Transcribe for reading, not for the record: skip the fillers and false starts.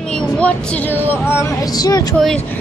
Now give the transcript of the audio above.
Me what to do. It's your choice.